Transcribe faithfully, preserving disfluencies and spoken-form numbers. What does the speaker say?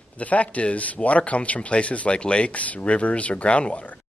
The fact is, water comes from places like lakes, rivers, or groundwater.